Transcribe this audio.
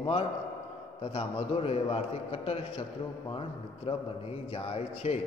કોમળ તથા મધુર વ્યવહારથી કટ્ટર શત્રુ પણ મિત્ર બની જાય છે.